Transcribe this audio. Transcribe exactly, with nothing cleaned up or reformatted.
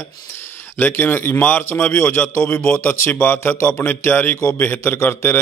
लेकिन मार्च में भी हो जाए तो भी बहुत अच्छी बात है। तो अपनी तैयारी को बेहतर करते रहें।